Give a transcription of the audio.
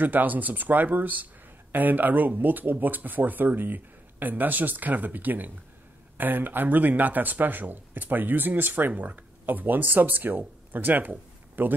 100,000 subscribers, and I wrote multiple books before 30, and that's just kind of the beginning. And I'm really not that special. It's by using this framework of one subskill, for example, building